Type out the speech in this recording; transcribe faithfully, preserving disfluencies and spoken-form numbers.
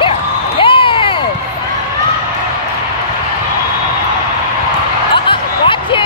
Here. Yes. Uh-uh. Watch it.